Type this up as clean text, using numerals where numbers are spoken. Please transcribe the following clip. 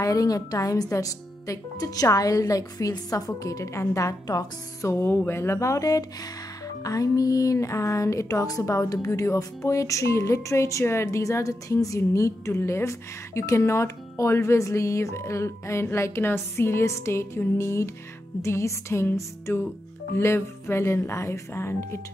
At times that like the child like feels suffocated, and that talks so well about it. I mean, and it talks about the beauty of poetry, literature. These are the things you need to live. You cannot always live in a serious state. You need these things to live well in life, and it